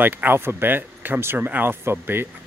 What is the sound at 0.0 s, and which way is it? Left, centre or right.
Speech, right.